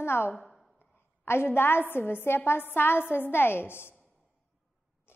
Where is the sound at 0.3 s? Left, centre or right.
Centre.